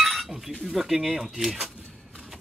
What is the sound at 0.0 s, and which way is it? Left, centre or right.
Clink, centre.